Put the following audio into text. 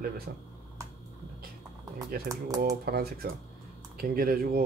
레벨선 이렇게 연결해주고 파란색 선 연결해주고.